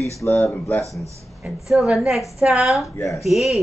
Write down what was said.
Peace, love, and blessings. Until the next time. Yes. Peace.